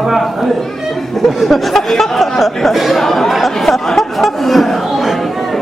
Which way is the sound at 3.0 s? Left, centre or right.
Centre.